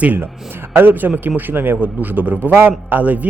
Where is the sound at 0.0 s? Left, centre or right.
Right.